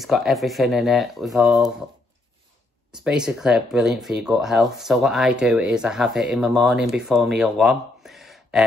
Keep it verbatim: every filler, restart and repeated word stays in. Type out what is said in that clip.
It's got everything in it with all... It's basically brilliant for your gut health. So what I do is I have it in the morning before meal one.